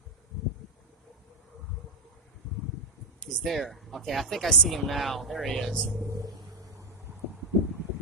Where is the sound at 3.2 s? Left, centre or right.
Centre.